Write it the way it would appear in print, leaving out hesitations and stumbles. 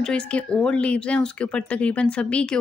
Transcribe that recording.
जो इसके old leaves हैं उसके ऊपर तकरीबन सभी के।